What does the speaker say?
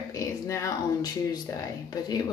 It is now on Tuesday, but it